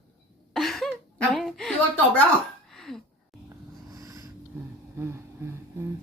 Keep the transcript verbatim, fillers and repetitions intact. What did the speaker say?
เอ้าพี่ว่าจบแล้ว